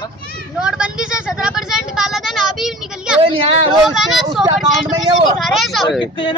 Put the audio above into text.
नोटबंदी से 17% काला धन अभी निकल गया। कोई नहीं आया, वो लोग है ना 100% में से दिखा रहे हैं सब।